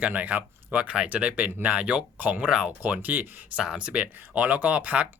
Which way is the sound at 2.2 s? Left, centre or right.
Right.